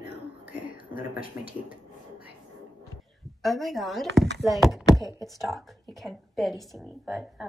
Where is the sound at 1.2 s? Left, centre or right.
Left.